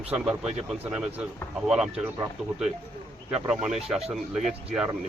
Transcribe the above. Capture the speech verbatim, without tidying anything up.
नुकसान भरपाईच्या पंचनाम्याचा अहवाल आमच्याकडे प्राप्त होतोय, त्याप्रमाणे शासन लगेच जी आर.